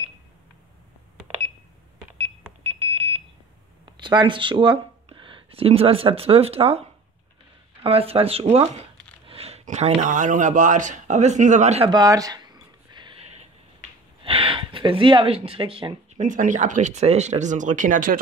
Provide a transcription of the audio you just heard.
20 Uhr. 27.12. Haben wir es 20 Uhr? Keine Ahnung, Herr Barth. Aber wissen Sie was, Herr Barth? Für Sie habe ich ein Trickchen. Ich bin zwar nicht abrichtsfähig, das ist unsere Kindertür.